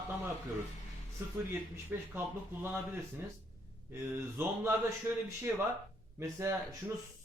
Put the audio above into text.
Atlama yapıyoruz. 0.75 kablo kullanabilirsiniz. Zoom'larda şöyle bir şey var. Mesela şunu.